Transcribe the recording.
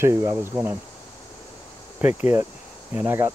Too. I was going to pick it, and I got